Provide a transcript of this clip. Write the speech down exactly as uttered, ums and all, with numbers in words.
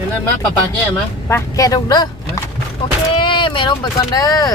นั่นมาปะปาแก้มา ไปแกะดกเด้อ โอเคแม่ลงไปก่อนเด้อ